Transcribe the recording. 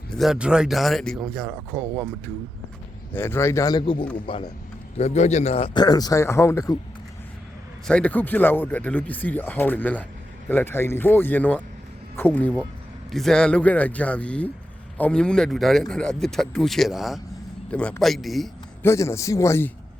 ဒါ director တဲ့ဒီကောင်ကြတော့အခေါ်ဟိုကမတူအဲ director လည်းကိုယ့်ဘုတ်ကိုပါလာဒီပြောချင်တာ ဆိုင်အဟောင်းတစ်ခုဆိုင်တစ်ခုဖြစ်လာဖို့အတွက်ဒီလိုပစ္စည်းတွေအဟောင်းတွေမင်းလားကလထိုင်နေဟိုးအရင်တော့ခုံနေပေါ့ဒီဆိုင်ကလုတ်ခဲ့တာကြာပြီအောင်မြင်မှုနဲ့တူတာတဲ့နောက်အသစ်ထပ်တိုးချဲ့တာဒီမှာပိုက်တွေပြောချင်တာစီးပွားရေး။